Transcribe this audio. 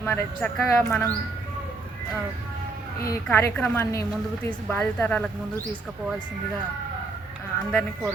మరి చక్కగా మనం ఈ కార్యక్రమాన్ని ముందుకు భావితరాలకు ముందుకు తీసుకుపోవాల్సిందిగా అందరినీ కోరు.